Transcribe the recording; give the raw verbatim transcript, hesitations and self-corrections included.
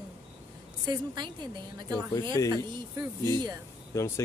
Vocês não estão entendendo. Aquela Foi feio. reta ali fervia. Eu não sei.